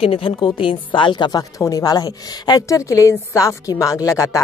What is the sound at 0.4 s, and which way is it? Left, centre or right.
Speech, left.